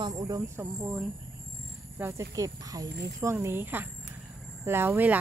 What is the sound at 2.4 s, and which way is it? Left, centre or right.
Speech, right.